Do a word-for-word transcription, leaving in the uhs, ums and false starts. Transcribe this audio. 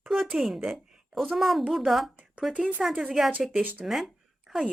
Proteindi. O zaman burada protein sentezi gerçekleşti mi? Hayır.